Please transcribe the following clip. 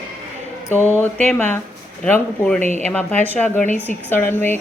તો તેમાં રંગપૂર્ણી, એમાં ભાષા, ગણિત, શિક્ષણ અન્વયે.